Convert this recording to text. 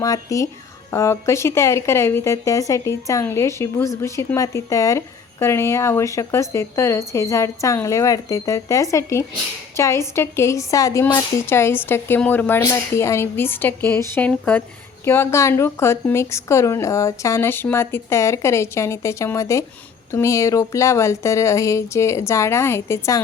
माती कशी तयार करावी, तर त्यासाठी चांगली अशी भुसभुशीत माती तयार करणे आवश्यक असते, तरच हे झाड चांगले वाढते. तर त्यासाठी 40% ही साधी माती, 40% मुरमाड माती आणि 20% हे शेणखत किंवा गांडूळ खत मिक्स करून छान अशी माती तयार करायची आणि त्याच्यामध्ये तुम्ही हे रोप लावाल तर हे जे झाड आहे ते चांगलं.